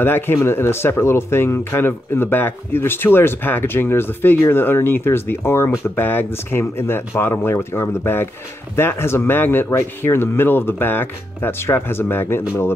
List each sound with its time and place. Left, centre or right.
0.0 s speech: left